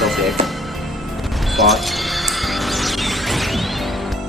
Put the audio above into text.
เซฟ ฟอส